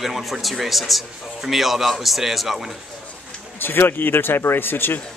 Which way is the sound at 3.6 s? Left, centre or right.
Left.